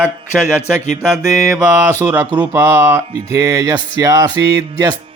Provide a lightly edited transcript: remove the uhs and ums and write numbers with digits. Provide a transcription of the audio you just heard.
క్షయచకిత దేవాసురకృపా విధేయస్యాసీద్యస్త.